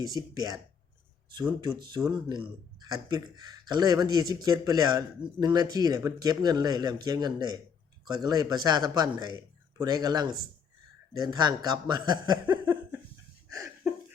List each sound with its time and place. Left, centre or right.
0.0 s a man's voice: centre
2.8 s a man's voice: centre
13.5 s a sound: centre